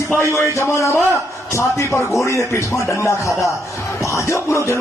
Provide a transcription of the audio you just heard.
સિપાહીઓ એ જમાનામાં છાતી પર ગોળીને પીઠમાં દંડા ખાધા. ભાજપનો જન્મ.